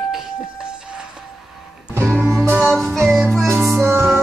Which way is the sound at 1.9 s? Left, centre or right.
Right.